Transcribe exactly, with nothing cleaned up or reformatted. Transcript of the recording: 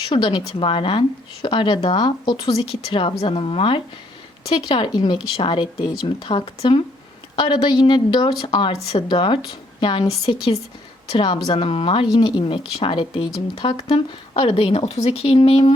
Şuradan itibaren şu arada otuz iki trabzanım var. Tekrar ilmek işaretleyicimi taktım. Arada yine dört artı dört yani sekiz trabzanım var. Yine ilmek işaretleyicimi taktım. Arada yine otuz iki ilmeğim